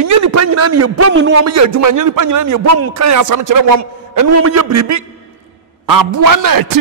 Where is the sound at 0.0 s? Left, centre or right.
Right.